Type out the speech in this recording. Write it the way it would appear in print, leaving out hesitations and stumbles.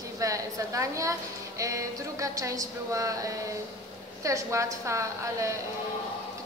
Zadanie. Druga część była też łatwa, ale